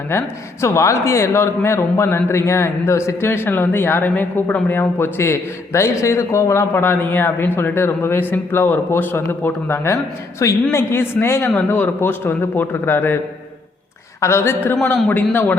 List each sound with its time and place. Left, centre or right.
0.1 s a man's voice: left
6.7 s speech: left
14.2 s a man's voice: left